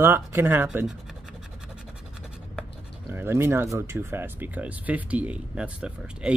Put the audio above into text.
Lot can happen. All right, let me not go too fast because 58, that's the first.